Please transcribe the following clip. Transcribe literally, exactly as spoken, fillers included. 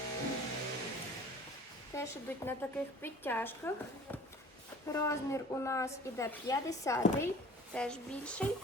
Теж ідуть на таких підтяжках. Розмір у нас іде п'ятдесятий, теж більший.